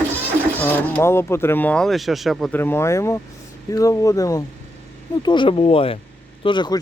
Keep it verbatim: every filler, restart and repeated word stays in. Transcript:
А, мало потримали, ще ще потримаємо і заводимо. Ну, теж буває. Теж хоч.